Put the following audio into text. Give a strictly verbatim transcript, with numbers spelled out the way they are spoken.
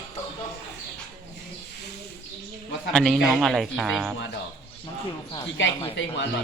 อันนี้น้องอะไรครับ น้องคิวค่ะ ขี่ไก่ขี่ใส่หัวหลอด.